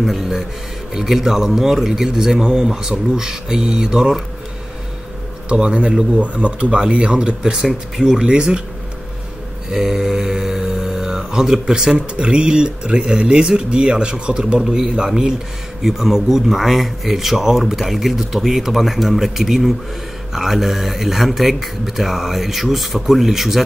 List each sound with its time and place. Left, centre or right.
0.0 s speech: centre
0.9 s mantra: centre
5.5 s speech: right
9.7 s mantra: centre
15.8 s speech: centre